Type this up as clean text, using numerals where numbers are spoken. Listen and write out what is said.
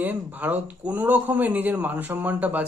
ভারত কোনো রকমে নিজের মান সম্মানটা।